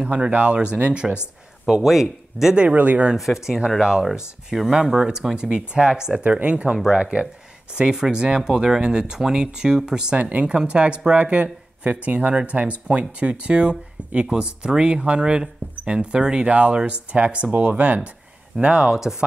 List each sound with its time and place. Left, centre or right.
0.0 s speech: right
1.7 s speech: centre
2.5 s speech: right
3.4 s speech: centre
6.2 s speech: right; by 19.2 s centre